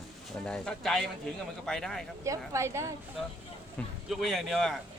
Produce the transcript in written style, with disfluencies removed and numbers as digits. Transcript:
ก็ได้ ถ้าใจมันถึงอะมันก็ไปได้ครับ จะไปได้ เนอะยกเว้นอย่างเดียวอ่ะ